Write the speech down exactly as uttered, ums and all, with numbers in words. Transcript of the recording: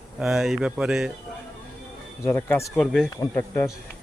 এই ব্যাপারে যারা কাজ করবে কন্ট্রাক্টর।